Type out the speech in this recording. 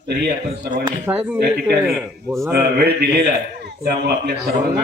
तरीही आपण सर्वांनी त्या ठिकाणी वेळ दिलेला आहे, त्यामुळे आपल्या सर्वांना.